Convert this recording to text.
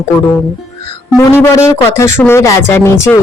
করুন। মুনিবরের কথা শুনে রাজা নিজে